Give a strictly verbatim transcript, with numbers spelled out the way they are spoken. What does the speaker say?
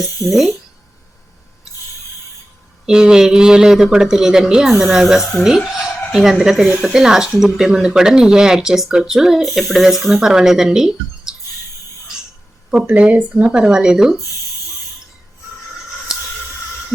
వస్తుంది. ఈ వేగియో లేదో కూడా తెలియదండి, అందులో వస్తుంది. మీకు అంతగా తెలియకపోతే లాస్ట్ దింపే ముందు కూడా నెయ్యి యాడ్ చేసుకోవచ్చు. ఎప్పుడు వేసుకున్నా పర్వాలేదండి, పప్పులో వేసుకున్నా పర్వాలేదు.